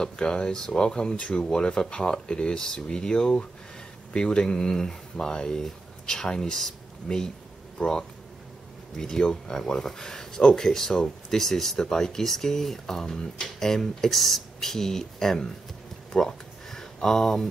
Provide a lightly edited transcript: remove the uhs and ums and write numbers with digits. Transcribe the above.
Up guys, welcome to whatever part it is video, building my Chinese made block video, whatever. Okay, so this is the Bykski MXPM block.